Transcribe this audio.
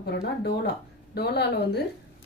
அப்புறம்னா டோலாவில் வந்து.